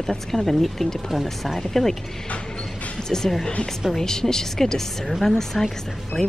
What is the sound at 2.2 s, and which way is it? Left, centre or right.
Music, left.